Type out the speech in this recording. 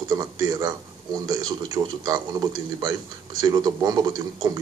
Ta na tera unda e sospechoso ta, unda bo tin di bai. P'esei lo ta bon pa bo tin un.